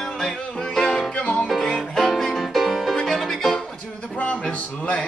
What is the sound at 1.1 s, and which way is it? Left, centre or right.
Music, left.